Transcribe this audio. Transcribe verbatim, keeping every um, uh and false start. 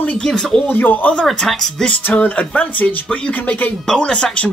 Only gives all your other attacks this turn advantage, but you can make a bonus action.